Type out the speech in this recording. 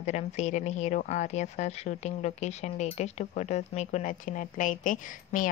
Serial hero Arya sir shooting location latest photos మీకు నచ్చినట్లయితే మీ.